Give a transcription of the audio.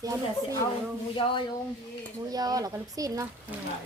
สิเอาลูกชิ้น เอาหมูยอลง หมูยอแล้วก็ลูกชิ้นเนาะ